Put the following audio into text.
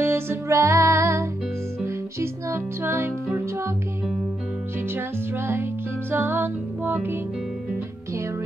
In rags. She's not time for talking. She just right keeps on walking. Carrying.